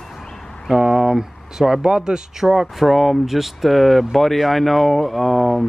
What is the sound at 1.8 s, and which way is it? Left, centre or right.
Speech, right.